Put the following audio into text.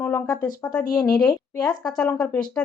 লঙ্কা, তেজপাতা দিয়ে নেড়ে পেঁয়াজ কাঁচা লঙ্কার পেস্টটা।